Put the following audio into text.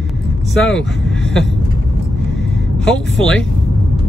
So, hopefully,